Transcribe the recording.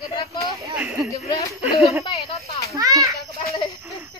Berapa? Berapa? Sampai total. Tinggal ke balai.